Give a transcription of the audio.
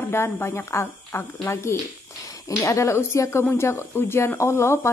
Dan banyak lagi. Ini adalah usia kemuncak ujian Allah.